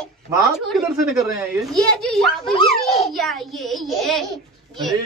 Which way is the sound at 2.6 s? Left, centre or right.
Centre.